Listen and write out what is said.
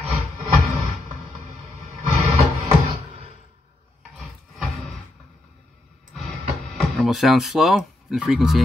It almost sounds slow, and the frequency